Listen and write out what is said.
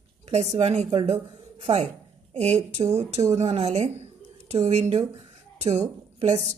Plus 1 equal to 5. A 2 2 എന്ന് പറഞ്ഞാൽ 2 into 2 plus.